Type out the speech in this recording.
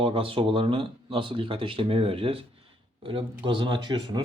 Gaz sobalarını nasıl ilk ateşlemeye vereceğiz. Böyle gazını açıyorsunuz.